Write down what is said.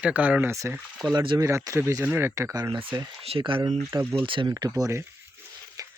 একটা কারণ আছে, কলার জমি রাত্রে ভেজানোর একটা কারণ আছে, সে কারণটা বলছি আমি একটু পরে।